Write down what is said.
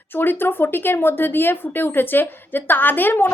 চরিত্র ফটিকের মধ্যে দিয়ে ফুটে উঠেছে যে তাদের।